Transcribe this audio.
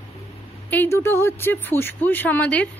এই দুটো হচ্ছে ফুসফুস আমাদের।